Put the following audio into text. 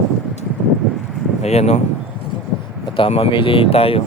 Ayan oh. At mamili tayo.